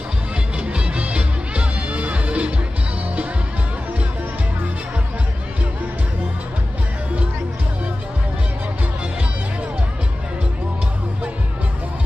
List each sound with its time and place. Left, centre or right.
0.6 s music: right